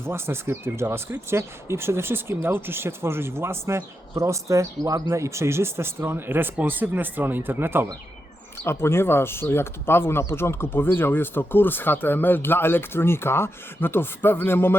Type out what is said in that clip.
Własne skrypty w JavaScriptie i przede wszystkim nauczysz się tworzyć własne, proste, ładne i przejrzyste strony, responsywne strony internetowe. A ponieważ, jak Paweł na początku powiedział, jest to kurs HTML dla elektronika, no to w pewnym momencie